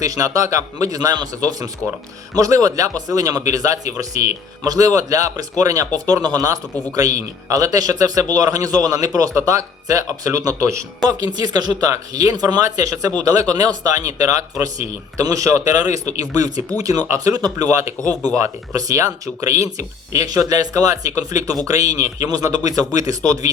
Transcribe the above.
Атака, ми дізнаємося зовсім скоро. Можливо, для посилення мобілізації в Росії, можливо, для прискорення повторного наступу в Україні. Але те, що це все було організовано не просто так, це абсолютно точно. Ну, а в кінці скажу так: є інформація, що це був далеко не останній теракт в Росії, тому що терористу і вбивці Путіну абсолютно плювати, кого вбивати: росіян чи українців. І якщо для ескалації конфлікту в Україні йому знадобиться вбити 100-200